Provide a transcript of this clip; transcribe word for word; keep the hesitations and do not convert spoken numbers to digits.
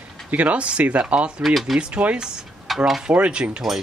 You can also see that all three of these toys are all foraging toys.